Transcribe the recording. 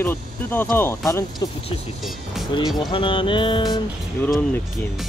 뜯어서 다른 또 붙일 수 있어요. 그리고 하나는 요런 느낌.